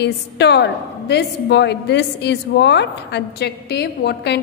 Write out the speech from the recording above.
Is tall. This boy, this is what? Adjective. What kind